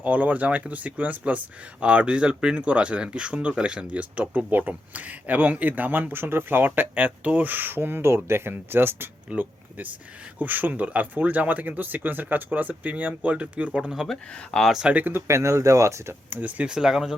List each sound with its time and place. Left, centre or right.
0.0 s speech: right
14.1 s speech: centre
14.7 s speech: centre
14.9 s speech: right
15.3 s speech: right
16.3 s speech: centre